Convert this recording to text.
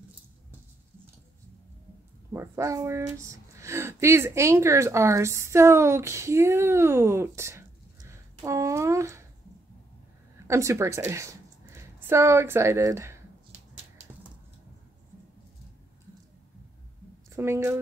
More flowers. These anchors are so cute. Aw. I'm super excited. So excited. Flamingos.